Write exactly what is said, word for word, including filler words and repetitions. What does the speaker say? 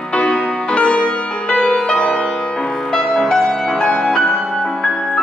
(no speech)